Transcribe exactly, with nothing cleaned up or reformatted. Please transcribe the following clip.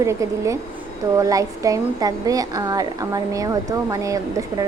রেখে দিলে তো লাইফ টাইম থাকবে। আর আমার মেয়ে হয়তো মানে দশ পনেরো।